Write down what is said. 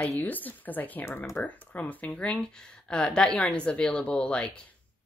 I used, because I can't remember. Chroma Fingering. That yarn is available like